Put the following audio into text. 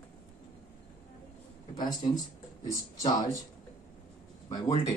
Capacitance is charged by voltage.